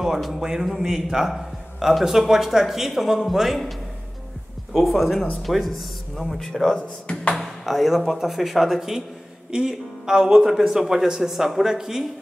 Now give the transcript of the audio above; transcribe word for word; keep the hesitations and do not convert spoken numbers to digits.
Horas, um banheiro no meio, tá? A pessoa pode estar aqui tomando banho ou fazendo as coisas não muito cheirosas. Aí ela pode estar fechada aqui e a outra pessoa pode acessar por aqui.